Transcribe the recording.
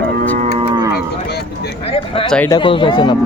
আচ্ছা, এটা কত চাইছেন আপনি?